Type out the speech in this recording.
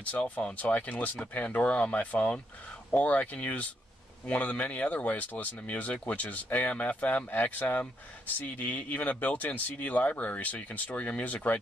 Cell phone, so I can listen to Pandora on my phone, or I can use one of the many other ways to listen to music, which is AM, FM, XM, CD, even a built-in CD library, so you can store your music right.